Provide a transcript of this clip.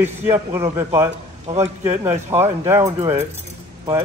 Spicy up a little bit, but I like to get nice hot and down to it. But